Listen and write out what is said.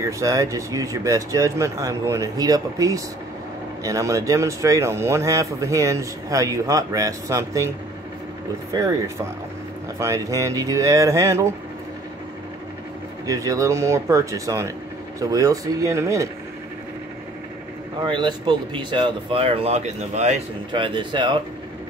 Your side, just use your best judgment. I'm going to heat up a piece and I'm going to demonstrate on one half of a hinge how you hot rasp something with a farrier's file. I find it handy to add a handle. Gives you a little more purchase on it. So we'll see you in a minute. Alright, let's pull the piece out of the fire and lock it in the vise and try this out.